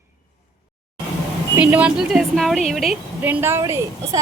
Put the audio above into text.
పిండి వంటలు చేసిన ఆవిడ ఈవిడి, రెండో ఆవిడ.